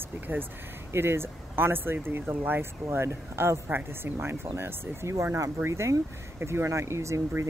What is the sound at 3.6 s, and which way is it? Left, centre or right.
Speech, right.